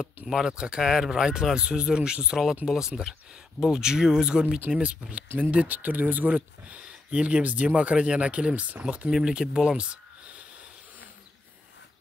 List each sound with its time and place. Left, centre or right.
0.3 s speech: centre
5.4 s speech: right
6.3 s speech: right